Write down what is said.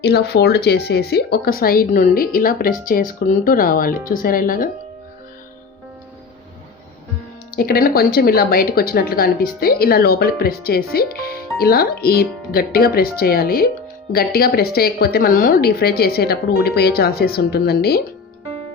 ఇలా ఫోల్డ్ చేసేసి ఒక సైడ్ నుండి ఇలా ప్రెస్ చేసుకుంటూ రావాలి. చూసారా ఇలాగా? ఎక్కడైనా కొంచెం ఇలా బయటకు వచ్చినట్లుగా అనిపిస్తే ఇలా లోపలికి ప్రెస్ చేసి ఇలా ఈ గట్టిగా ప్రెస్ చేయాలి. గట్టిగా ప్రెస్ చేయకపోతే మనము డీప్ ఫ్రై చేసేటప్పుడు ఊడిపోయే ఛాన్సెస్ ఉంటుందండి.